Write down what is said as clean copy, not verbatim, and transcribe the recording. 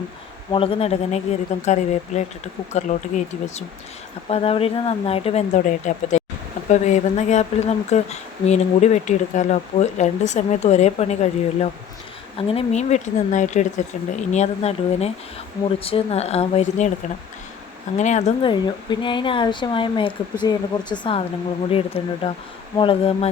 മുളക് നെടുകനെ കീറിയതും കറിവേപ്പില ഇട്ടിട്ട് കുക്കറിലോട്ട് കയറ്റി വെച്ചു. അപ്പോൾ അതവിടെ ഇരുന്ന് നന്നായിട്ട് വെന്തുടയട്ടെ. അപ്പോൾ വേവുന്ന ഗ്യാപ്പിൽ നമുക്ക് മീനും കൂടി വെട്ടിയെടുക്കാമല്ലോ. അപ്പോൾ രണ്ട് സമയത്ത് ഒരേ പണി കഴിയുമല്ലോ. അങ്ങനെ മീൻ വെട്ടി നന്നായിട്ട് എടുത്തിട്ടുണ്ട്. ഇനി അത് നടുവിനെ മുറിച്ച് വരിഞ്ഞെടുക്കണം. അങ്ങനെ അതും കഴിഞ്ഞു. പിന്നെ അതിനാവശ്യമായ മേക്കപ്പ് ചെയ്യേണ്ട കുറച്ച് സാധനങ്ങളും കൂടി എടുത്തിട്ടുണ്ട് കേട്ടോ. മുളക്.